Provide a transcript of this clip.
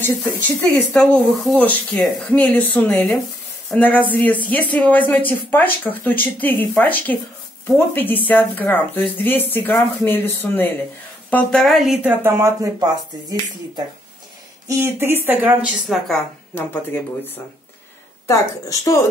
Значит, 4 столовых ложки хмели-сунели на развес. Если вы возьмете в пачках, то 4 пачки по 50 грамм, то есть 200 грамм хмели-сунели. 1,5 литра томатной пасты, здесь литр. И 300 грамм чеснока нам потребуется. Так, что